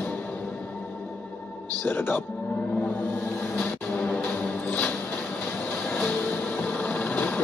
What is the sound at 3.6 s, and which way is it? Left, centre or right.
Music, left.